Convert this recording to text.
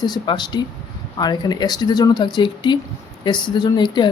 আছে 5টি। আর এখানে এসটিদের জন্য থাকছে একটি, এসসিদের জন্য একটি।